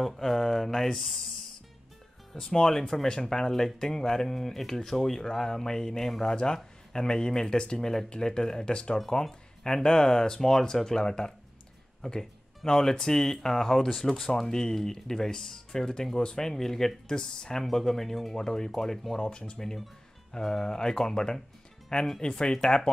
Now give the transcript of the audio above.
A nice small information panel like thing wherein it will show my name Raja and my email testemail@test.com and a small circle avatar. Okay, now let's see how this looks on the device. If everything goes fine, we'll get this hamburger menu, whatever you call it, more options menu icon button. And if I tap